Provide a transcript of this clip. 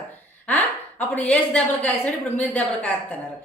అప్పుడు ఏసు దెబ్బలు కాసాడు, ఇప్పుడు మీరు దెబ్బలు కాస్తున్నారు.